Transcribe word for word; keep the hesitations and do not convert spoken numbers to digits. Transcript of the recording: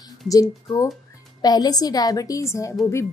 जिनको पहले से डायबिटीज़ है वो भी।